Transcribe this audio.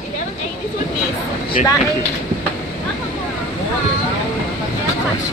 11A, this one please. Okay, thank you.